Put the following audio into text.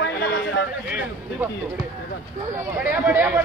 बढ़िया बढ़िया.